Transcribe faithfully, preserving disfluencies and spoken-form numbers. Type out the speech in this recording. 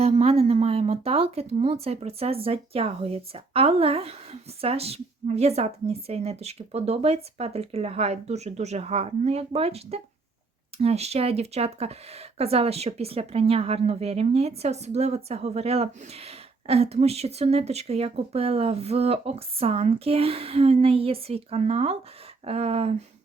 В мене немає моталки, тому цей процес затягується. Але все ж в'язати мені з цієї ниточки подобається, петельки лягають дуже-дуже гарно, як бачите. Ще дівчатка казала, що після прання гарно вирівняється, особливо це говорила, тому що цю ниточку я купила в Оксанки, в неї є свій канал.